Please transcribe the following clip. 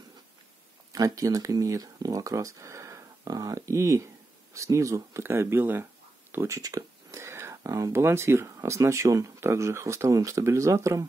Оттенок имеет, ну, окрас. И снизу такая белая точечка. Балансир оснащен также хвостовым стабилизатором.